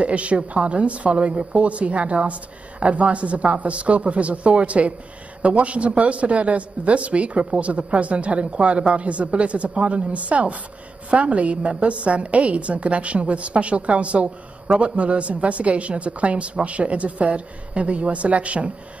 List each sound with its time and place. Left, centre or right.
0.0 s a woman's voice: right